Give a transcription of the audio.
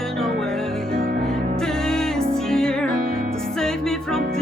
Away this year to save me from.